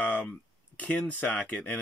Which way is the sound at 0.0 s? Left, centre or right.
Left.